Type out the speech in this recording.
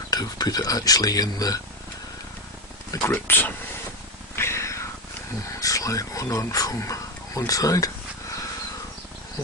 to put it actually in the grips. Slide one on from one side.